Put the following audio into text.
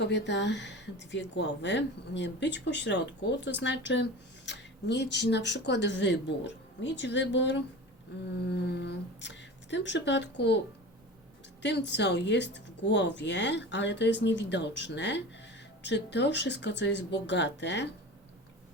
Kobieta dwie głowy. Być pośrodku, to znaczy mieć na przykład wybór. Mieć wybór w tym przypadku w tym, co jest w głowie, ale to jest niewidoczne, czy to wszystko, co jest bogate,